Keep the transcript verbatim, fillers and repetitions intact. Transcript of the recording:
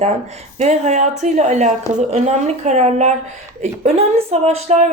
Ve hayatıyla alakalı önemli kararlar, önemli savaşlar.